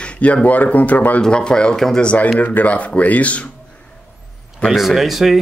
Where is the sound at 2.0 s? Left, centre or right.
Left.